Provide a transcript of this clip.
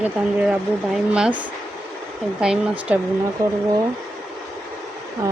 তানভীরের আব্বু বাইম মাছ, এই বাইম মাছটা ভুনা করব।